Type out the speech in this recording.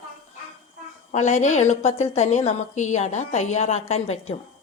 വളരെ എളുപ്പത്തിൽ തന്നെ നമുക്ക് ഈ അട തയ്യാറാക്കാൻ പറ്റും.